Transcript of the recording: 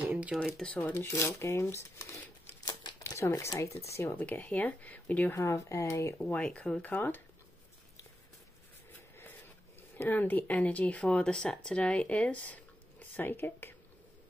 Enjoyed the Sword and Shield games, so I'm excited to see what we get here. We do have a white code card, and the energy for the set today is Psychic.